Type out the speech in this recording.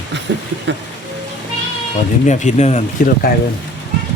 ตอนเห็นแม่พิษเนี่ยนั่นคิดว่าไกลเว้น